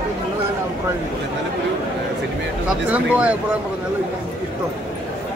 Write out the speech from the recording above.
നിങ്ങൾ തന്നെ അഭിപ്രായം. സത്യസന്ധമായ അഭിപ്രായം പറഞ്ഞാൽ എനിക്ക് ഇഷ്ടമാണ്.